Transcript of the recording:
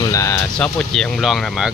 Là shop của chị Hồng Loan là mở.